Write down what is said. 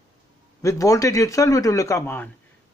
With voltage itself it will come on.